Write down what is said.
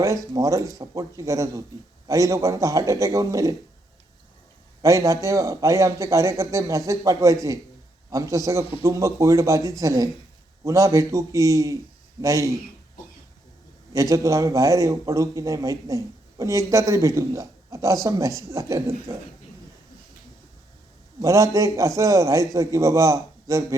त्यावेळेस मॉरल सपोर्टची गरज होती. काही लोकांना तर हार्ट अटॅक येऊन मेले. काही आमचे कार्यकर्ते मेसेज पाठवायचे, आमचं सगळं कुटुंब कोविड बाधित झालं आहे, पुन्हा भेटू की नाही, याच्यातून आम्ही बाहेर येऊ पडू की नाही माहीत नाही, पण एकदा तरी भेटून जा. आता असं मेसेज आल्यानंतर मनात एक असं राहायचं की बाबा जर.